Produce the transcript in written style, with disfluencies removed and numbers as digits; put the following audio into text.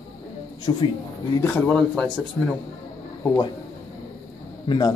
شوفي اللي دخل ورا ال triceps منو هو؟ من هنا.